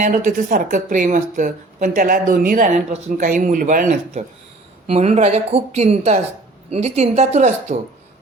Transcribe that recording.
राण्यांवर त्याचं सारखंच प्रेम असतं, पण त्याला दोन्ही राण्यांपासून काही मूलबाळ नसतं. म्हणून राजा खूप म्हणजे चिंतातूर असतो.